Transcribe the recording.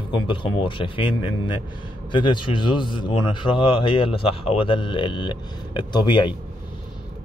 يكون بالخمور، شايفين ان فكرة الشذوذ ونشرها هي اللي صح، هو ده الطبيعي.